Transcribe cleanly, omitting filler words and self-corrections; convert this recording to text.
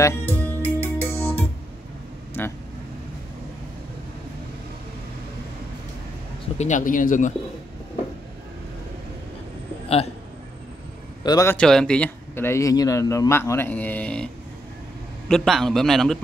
Đây. Này. Sao cái nhạc tự nhiên là dừng rồi. À. Rồi bác chờ em tí nhé. Cái đấy hình như là mạng nó lại đứt mạng rồi, hôm nay đang đứt.